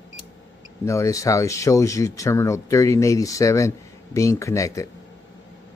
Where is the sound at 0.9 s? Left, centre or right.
Centre.